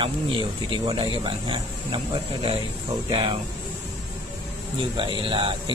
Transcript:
Nóng nhiều thì đi qua đây các bạn ha, nóng ít ở đây, cold down. Như vậy là.